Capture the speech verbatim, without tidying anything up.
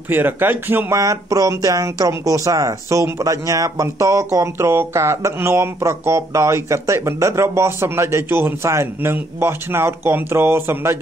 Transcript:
ភារកិច្ចខ្ញុំបាទព្រមទាំងក្រុមគ្រួសារសូមបដិញ្ញាបន្តគាំទ្រការដឹកនាំប្រកបដោយគតិបណ្ឌិតរបស់សម្ដេចតេជោហ៊ុនសែននិងបោះឆ្នោតគាំទ្រសម្ដេច។